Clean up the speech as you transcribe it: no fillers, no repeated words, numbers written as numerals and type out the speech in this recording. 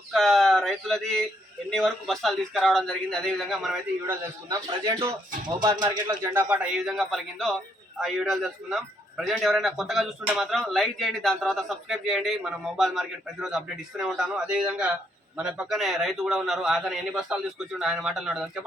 ఒక రైతులది ఎన్ని వరకు బస్తాలు తీసుకురావడం జరిగింది, అదే విధంగా మనమైతే ఈ వీడియోలో తెలుసుకుందాం. ప్రజెంట్ మహబూబాబాద్ మార్కెట్ లో జెండా పాట ఏ విధంగా పలికిందో ఆ వీడియోలో తెలుసుకుందాం. ప్రజెంట్ ఎవరైనా కొత్తగా చూస్తుంటే మాత్రం లైక్ చేయండి, దాని తర్వాత సబ్స్క్రైబ్ చేయండి. మనం మహబూబాబాద్ మార్కెట్ ప్రతిరోజు అప్డేట్ ఇస్తూనే ఉంటాను. అదే విధంగా మన పక్కనే రైతు కూడా ఉన్నారు. అతను ఎన్ని బస్తాలు తీసుకొచ్చిండు ఆయన మాటలు అడుగుదాం. చెప్పండి.